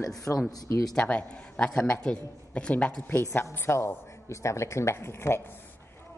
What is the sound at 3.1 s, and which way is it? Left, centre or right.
A woman's voice, left.